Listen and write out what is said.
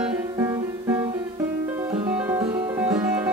(no speech)